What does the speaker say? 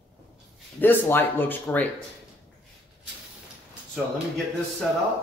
This light looks great. So let me get this set up.